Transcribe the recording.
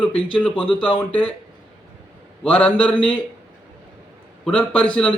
పింఛన్లు పొందుతూ ఉంటే వారందరినీ పునర్పరిశీలన.